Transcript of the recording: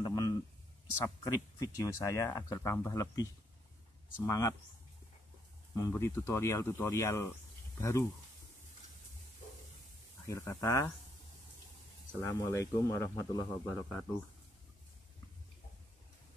Teman-teman subscribe video saya agar tambah lebih semangat memberi tutorial-tutorial baru. Akhir kata, assalamualaikum warahmatullahi wabarakatuh.